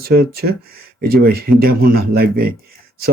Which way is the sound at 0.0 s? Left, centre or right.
Right.